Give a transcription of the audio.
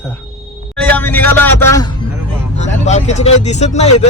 आम्ही निघालो आता, बाकीचे काही दिसत नाही इथं.